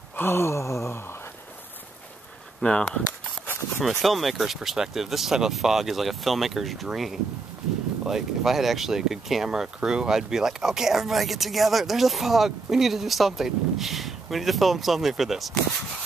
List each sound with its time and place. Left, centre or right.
0.1 s gasp: left
2.6 s speech: centre
4.0 s speech: centre